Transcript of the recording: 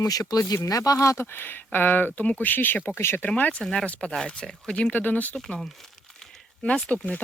Що плодів небагато, тому кущі ще поки що тримаються, не розпадаються. Ходімте до наступного. Наступний.